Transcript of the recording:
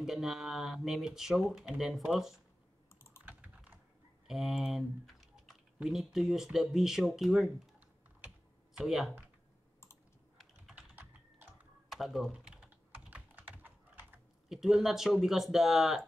Gonna name it show and then false, and we need to use the bshow keyword. So yeah, toggle. It will not show because the